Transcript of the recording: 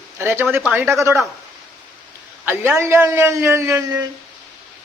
अरे, याच्यामध्ये पाणी टाका थोडा. अल्ल्या अल्ल्या अल्ल्या अल्ल्या अल्ल्या अल्ल्या.